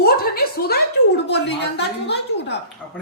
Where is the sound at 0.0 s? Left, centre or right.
Left.